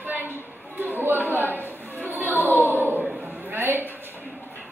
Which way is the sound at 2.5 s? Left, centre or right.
Left.